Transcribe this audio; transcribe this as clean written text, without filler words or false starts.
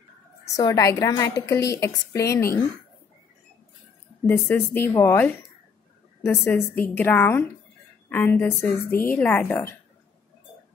So diagrammatically explaining, this is the wall, this is the ground, and this is the ladder.